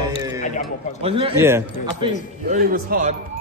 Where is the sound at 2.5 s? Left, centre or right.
Right.